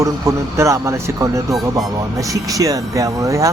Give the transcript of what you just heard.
फोडून फोडून तर आम्हाला शिकवलं दोघं भावांना शिक्षण. त्यामुळे ह्या.